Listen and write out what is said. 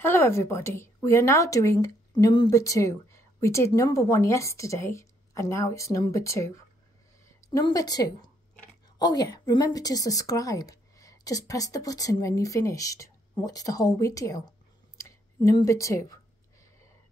Hello everybody, we are now doing number 2. We did number 1 yesterday and now it's number 2. Number 2. Oh yeah, remember to subscribe. Just press the button when you're finished. Watch the whole video. Number 2.